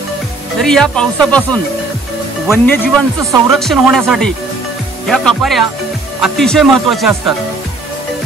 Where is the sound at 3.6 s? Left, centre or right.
Centre.